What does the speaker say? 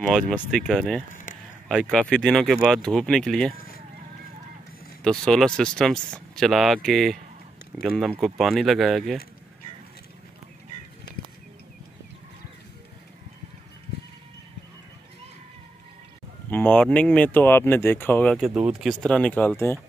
मौज मस्ती कर रहे हैं। आज काफ़ी दिनों के बाद धूप निकली है, तो सोलर सिस्टम्स चला के गंदम को पानी लगाया गया। मॉर्निंग में तो आपने देखा होगा कि दूध किस तरह निकालते हैं।